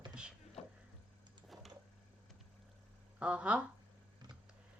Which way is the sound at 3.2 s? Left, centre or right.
Centre.